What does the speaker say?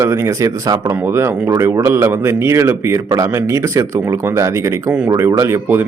நீங்கள் சேர்த்து சாப்பிடும்போது உங்களுடைய உடலில் வந்து நீரிழப்பு ஏற்படாமல் நீர் சேர்த்து உங்களுக்கு வந்து அதிகரிக்கும். உங்களுடைய உடல் எப்போதுமே